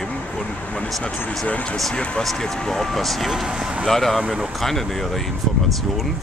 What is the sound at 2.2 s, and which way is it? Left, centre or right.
Speech, centre.